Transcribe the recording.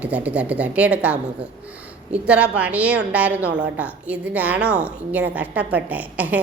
തട്ടി തട്ടി തട്ടിയെടുക്കാം നമുക്ക്. ഇത്ര പണിയേ ഉണ്ടായിരുന്നുള്ളൂ കേട്ടോ. ഇതിനാണോ ഇങ്ങനെ കഷ്ടപ്പെട്ടെ?